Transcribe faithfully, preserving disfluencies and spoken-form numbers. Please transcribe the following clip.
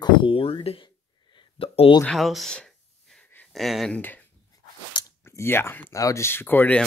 Record the old house, and yeah, I'll just record it.